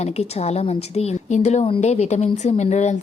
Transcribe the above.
చాలా మంచిది. ఇందులో ఉండే విటమిన్స్, మినరల్స్.